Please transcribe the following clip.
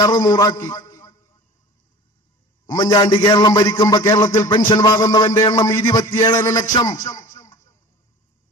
600ആക്കി. ഉമ്മൻചാണ്ടി കേരളം ഭരിക്കുമ്പോ കേരളത്തിൽ പെൻഷൻ വാങ്ങുന്നവന്റെ എണ്ണം 27.5 ലക്ഷം.